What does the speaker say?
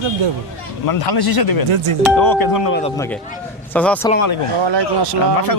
মানে ধানের শীষে দিবেন? জি। ওকে, ধন্যবাদ আপনাকে। চাচা, আসসালামু আলাইকুম। ওয়ালাইকুম আসসালাম। বাসা।